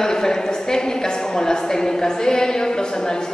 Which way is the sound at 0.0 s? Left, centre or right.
Centre.